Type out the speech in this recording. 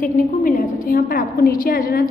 देखने को मिला था। तो यहाँ पर आपको नीचे आ जाना।